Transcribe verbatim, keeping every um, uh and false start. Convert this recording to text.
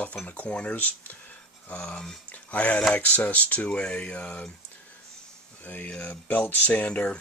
Off on the corners. Um, I had access to a, uh, a, uh, belt sander.